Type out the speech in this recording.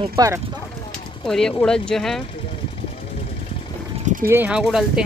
ऊपर, और ये उड़द जो है ये यहाँ को डालते हैं।